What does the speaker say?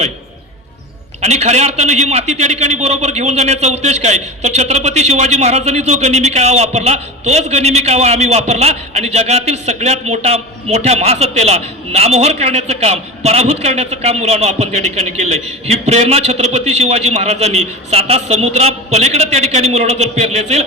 आणि खऱ्या अर्थानं ही माती त्या ठिकाणी बरोबर घेऊन जाण्याचा उद्देश काय, तर छत्रपती शिवाजी महाराजांनी जो गनिमी कावा वापरला तोच गनिमी कावा आम्ही वापरला आणि जगातील सगळ्यात मोठ्या महासत्तेला नामोहर करण्याचं काम, पराभूत करण्याचं काम मुलांना आपण त्या ठिकाणी केलंय. ही प्रेरणा छत्रपती शिवाजी महाराजांनी साता समुद्रा पलीकडे त्या ठिकाणी मुलांना जर पेरली असेल.